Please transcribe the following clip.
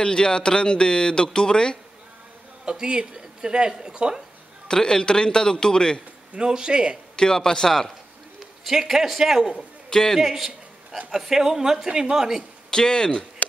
El día 30 d'octubre? El dia 3, com? El 30 d'octubre. No ho sé. ¿Qué va a pasar? Si caseu. ¿Quién? Feu un matrimoni. ¿Quién?